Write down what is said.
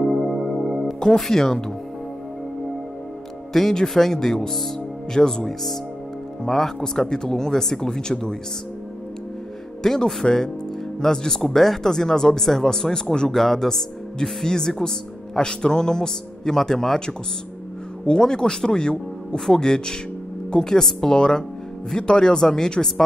Confiando. Tende fé em Deus, Jesus. Marcos capítulo 1, versículo 22. Tendo fé nas descobertas e nas observações conjugadas de físicos, astrônomos e matemáticos, o homem construiu o foguete com que explora vitoriosamente o espaço.